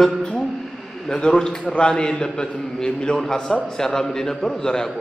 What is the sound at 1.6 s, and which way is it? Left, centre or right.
Speech, left.